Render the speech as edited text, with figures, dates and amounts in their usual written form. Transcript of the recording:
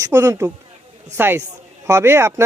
পর্যন্ত সাইজ হবে আপনার।